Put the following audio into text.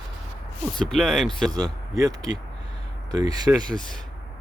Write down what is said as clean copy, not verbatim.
Ну, цепляємося за ветки, то і ще щось.